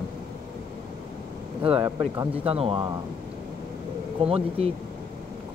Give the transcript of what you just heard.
ただやっぱり感じたのは、コモディティ。